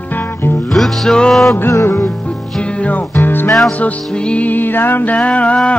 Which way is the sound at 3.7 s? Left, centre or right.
Left.